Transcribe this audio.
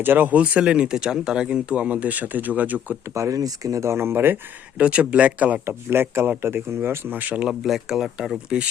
যারা হোলসেলে নিতে চান তারা কিন্তু আমাদের সাথে যোগাযোগ করতে পারেন স্ক্রিনে দেওয়া নাম্বারে। এটা হচ্ছে ব্ল্যাক কালারটা, ব্ল্যাক কালারটা দেখুন ভিউয়ার্স, মাশাআল্লাহ ব্ল্যাক কালারটা আরো বেশি।